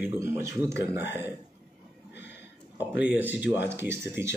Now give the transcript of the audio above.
को मजबूत करना है। अपने ऐसी जो आज की स्थिति।